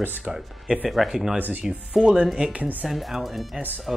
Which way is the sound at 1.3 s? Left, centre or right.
Right.